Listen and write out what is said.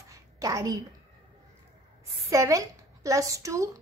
carried. 7 plus 2.